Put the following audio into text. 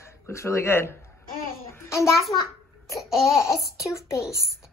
Looks really good. And that's not, it's toothpaste.